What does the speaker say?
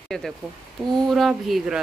ये देखो पूरा भीग रहा।